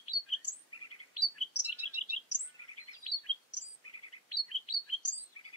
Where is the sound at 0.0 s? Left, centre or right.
Left.